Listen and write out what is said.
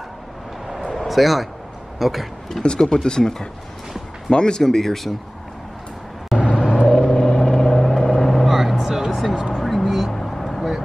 Say hi. Okay, let's go put this in the car. Mommy's going to be here soon. All right, so this thing is pretty neat the way it